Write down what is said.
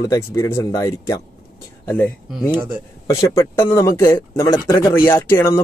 Experience ഉണ്ടായിരിക്കാം അല്ലേ നീ? പക്ഷെ പെട്ടെന്ന് നമുക്ക് നമ്മൾ എത്രയൊക്കെ റിയാക്ട് ചെയ്യണം എന്ന്.